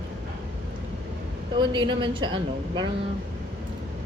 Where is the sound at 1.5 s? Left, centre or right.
Centre.